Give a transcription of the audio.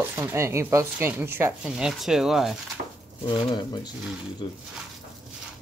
From any bugs getting trapped in there too, eh? Well, no, it makes it easier to.